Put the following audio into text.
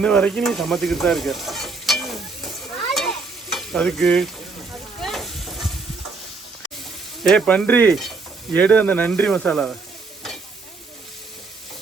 இன்ன வரைக்கும் நீ சமைச்சுக்கிட்டு தான் இருக்க. அதுக்கு ஏ பன்றி எடு அந்த நன்றி மசாலாவை.